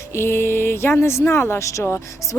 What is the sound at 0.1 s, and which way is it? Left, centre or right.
Speech, left.